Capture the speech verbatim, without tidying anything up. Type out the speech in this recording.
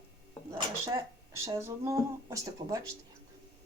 Зараз ще, ще з одного. Ось тако, бачите як.